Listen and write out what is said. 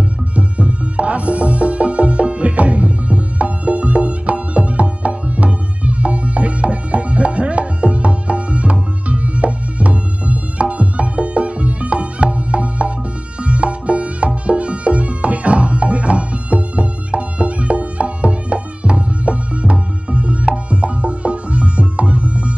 As.